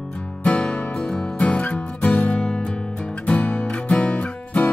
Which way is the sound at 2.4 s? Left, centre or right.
Centre.